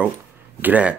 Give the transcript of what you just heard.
Get at.